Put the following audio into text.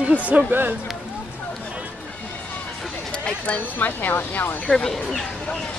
It's so good. I cleansed my palate now. Caribbean.